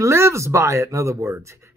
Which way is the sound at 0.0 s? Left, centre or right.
Right.